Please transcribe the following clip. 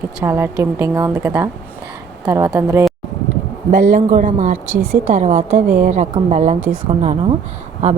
చాలా టెంప్టింగ్గా ఉంది కదా. తర్వాత అందులో బెల్లం కూడా మార్చేసి తర్వాత వేరే రకం బెల్లం తీసుకున్నాను. ఆ.